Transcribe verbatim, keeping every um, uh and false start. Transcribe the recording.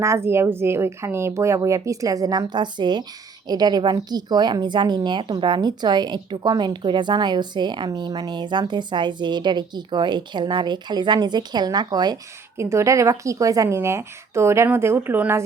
নাজিয়াও যে ওইখানে বইয়া বইয়া পিছলা যে নামতাছে, এটার এবার কি কয় আমি জানি না, তোমরা নিশ্চয় একটু কমেন্ট করে জানাইওছে। আমি মানে জানতে চাই যে এটারে কি কয় এই খেলনারে, খালি জানি যে খেলনা কয়, কিন্তু ওটার এবার কি কয় জানি না। তো ওটার মধ্যে উঠলো না।